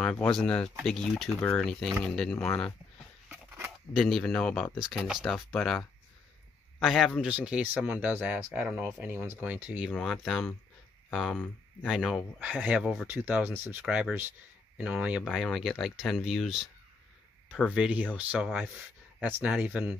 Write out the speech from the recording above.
I wasn't a big YouTuber or anything and didn't even know about this kind of stuff, but I have them just in case someone does ask. I don't know if anyone's going to even want them. I know I have over 2,000 subscribers, and I only get like 10 views per video, so that's not even.